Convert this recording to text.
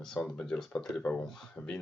Sąd będzie rozpatrywał winę.